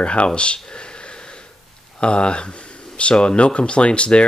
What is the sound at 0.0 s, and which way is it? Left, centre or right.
Speech, left.